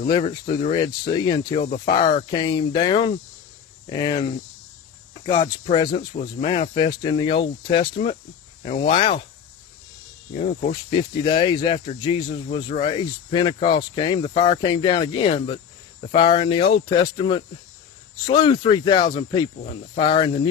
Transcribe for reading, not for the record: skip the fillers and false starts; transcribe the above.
Deliverance through the Red Sea until the fire came down and God's presence was manifest in the Old Testament. And wow, you know, of course, 50 days after Jesus was raised, Pentecost came, the fire came down again. But the fire in the Old Testament slew 3,000 people, and the fire in the New